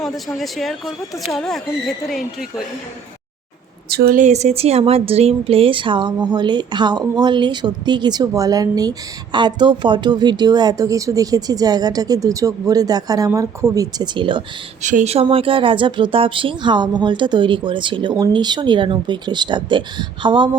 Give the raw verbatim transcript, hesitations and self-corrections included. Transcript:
তোমাদের সঙ্গে শেয়ার করব। তো চলো এখন ভেতরে এন্ট্রি করি। চলে এসেছি আমার ড্রিম প্লেস হাওয়া মহলে। হাওয়া মহল নিয়ে সত্যিই কিছু বলার নেই। এত ফটো ভিডিও এত কিছু দেখেছি, জায়গাটাকে দু চোখ ভরে দেখার আমার খুব ইচ্ছে ছিল। সেই সময়কার রাজা প্রতাপ সিং হাওয়া মহলটা তৈরি করেছিল উনিশশো নিরানব্বই খ্রিস্টাব্দে। হাওয়া।